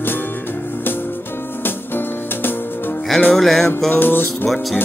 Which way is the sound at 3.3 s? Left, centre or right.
Centre.